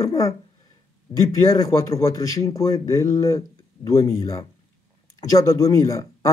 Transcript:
DPR 445 del 2000. Già dal 2000.